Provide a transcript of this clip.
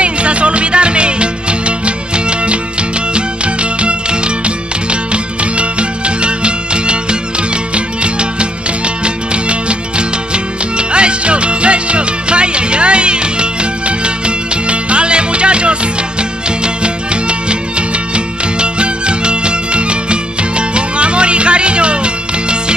Piensas olvidarme. ¡Eso, eso! ¡Ay, ay, ay! ¡Dale, muchachos! Con amor y cariño.